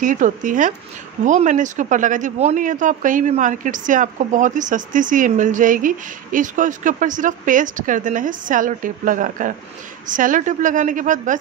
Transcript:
Sheet होती है वो मैंने इसके ऊपर लगा दी। वो नहीं है तो आप कहीं भी मार्केट से आपको बहुत ही सस्ती सी ये मिल जाएगी। इसको इसके ऊपर सिर्फ पेस्ट कर देना है सेलो टेप लगाकर। सेलो टेप लगाने के बाद बस।